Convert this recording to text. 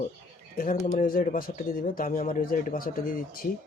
এখানে তোমার user ID পাসওয়ার্ডটা দিয়ে দিবে। তো আমি আমার ইউজার আইডি পাসওয়ার্ডটা দিয়ে দিচ্ছি।